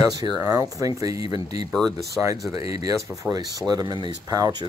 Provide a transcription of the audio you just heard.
ABS here, and I don't think they even deburred the sides of the ABS before they slid them in these pouches.